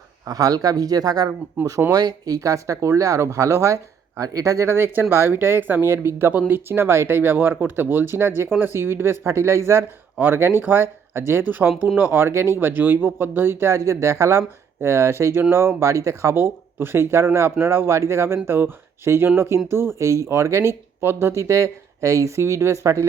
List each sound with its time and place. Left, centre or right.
0.3 s speech: right
1.6 s speech: right
1.9 s speech: right